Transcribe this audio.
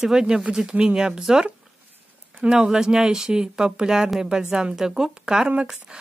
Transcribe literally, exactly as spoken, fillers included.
Сегодня будет мини-обзор на увлажняющий популярный бальзам для губ Carmex.